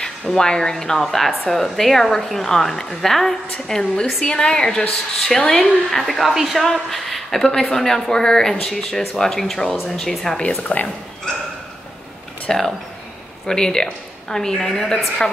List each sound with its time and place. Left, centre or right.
0.0 s a woman's voice: centre
10.7 s speech: left
12.4 s speech: centre